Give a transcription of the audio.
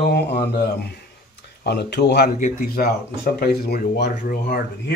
On a tool how to get these out. In some places where your water's real hard, but here.